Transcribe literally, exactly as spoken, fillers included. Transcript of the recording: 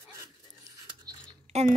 And